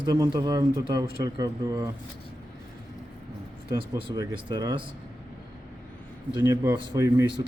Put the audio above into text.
Zdemontowałem, to ta uszczelka była w ten sposób, jak jest teraz. Że nie była w swoim miejscu.